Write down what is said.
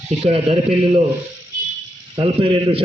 ఇక్కడ దరిపల్లిలో 42.